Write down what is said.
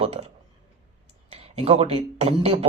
పోతారు. ఇంకొకటి తిండి.